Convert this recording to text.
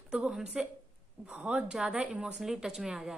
तो वो हमसे बहुत ज़्यादा इमोशनली टच में आ जाते।